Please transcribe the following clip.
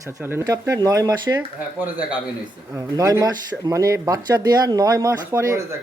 আচ্ছা চলেন, এটা আপনার 9 মাসে, হ্যাঁ, পরে যা গাভিন হয়েছে। 9 মাস মানে বাচ্চা দেওয়ার 9 মাস পরে।